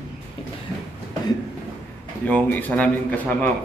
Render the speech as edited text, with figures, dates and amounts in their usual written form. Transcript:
Yung isa namin kasama.